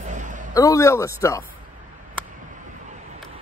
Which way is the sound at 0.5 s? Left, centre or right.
Centre.